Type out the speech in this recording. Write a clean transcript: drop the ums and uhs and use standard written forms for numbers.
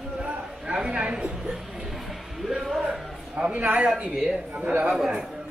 अभी नहीं, अभी ना जाती बे, अभी रहा बे।